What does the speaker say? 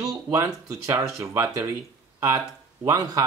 You want to charge your battery at 100